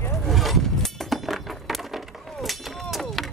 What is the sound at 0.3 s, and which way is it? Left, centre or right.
Clink, centre.